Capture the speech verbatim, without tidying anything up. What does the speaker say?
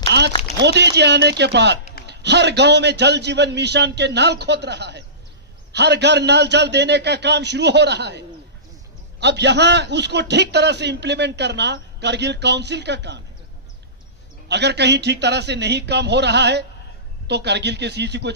आज मोदी जी आने के बाद हर गांव में जल जीवन मिशन के नल खोद रहा है, हर घर नल जल देने का काम शुरू हो रहा है। अब यहां उसको ठीक तरह से इंप्लीमेंट करना करगिल काउंसिल का काम है। अगर कहीं ठीक तरह से नहीं काम हो रहा है तो करगिल के सी सी को।